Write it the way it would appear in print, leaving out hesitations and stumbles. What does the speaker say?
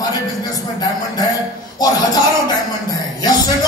हमारे बिजनेस में डायमंड है और हजारों डायमंड है। यस।